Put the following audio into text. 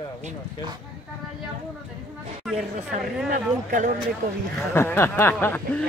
Hierro se arrima, buen calor le cobija.